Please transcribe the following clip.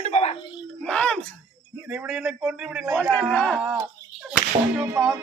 Moms. இதை விட என்னை கொன்று விடுங்கள் ஐயா. ஐயோ.